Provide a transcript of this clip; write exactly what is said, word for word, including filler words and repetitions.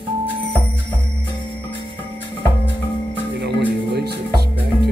You know, when you least expect